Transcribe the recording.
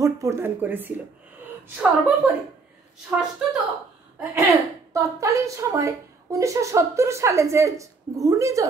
Vote প্রদান করেছিল। সর্বোপরি ষষ্ঠত, তৎকালীন সময় 1970 সালে যে ঘূর্ণিঝড়।